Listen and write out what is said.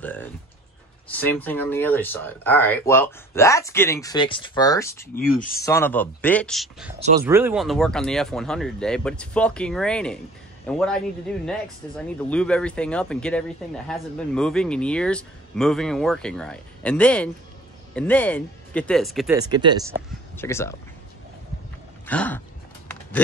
Then same thing on the other side. All right, well, that's getting fixed first, you son of a bitch. So I was really wanting to work on the F100 today, but it's fucking raining. And what I need to do next is I need to lube everything up and get everything that hasn't been moving in years moving and working right. And then, get this, get this, get this. Check this out.